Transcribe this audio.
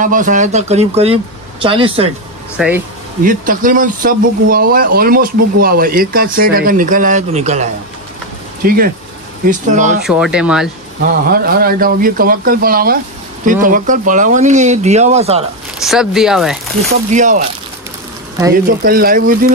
पास आया था करीब करीब 40 सेट। सही। ये तकरीबन सब बुक हुआ हुआ है, ऑलमोस्ट बुक हुआ हुआ है। एक का सेट अगर निकल आया तो निकल आया, ठीक है। इस तरह बहुत शॉर्ट है माल। हाँ, हर आइटम। अब ये तवक्कल पड़ा हुआ है, तो ये तवक्कल पड़ा हुआ नहीं है, ये दिया हुआ सारा सब दिया हुआ है, ये सब दिया हुआ है। ये जो कल लाइव हुई थी।